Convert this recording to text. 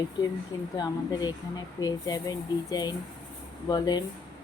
Item কিন্তু আমাদের এখানে পেয়ে যাবেন। ডিজাইন বলেন।